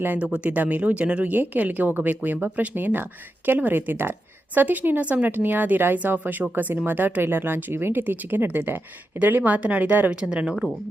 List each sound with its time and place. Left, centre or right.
0.0 s speech: right; by 10.7 s centre